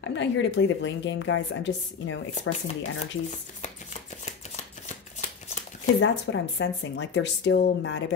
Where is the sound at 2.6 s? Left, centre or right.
Left.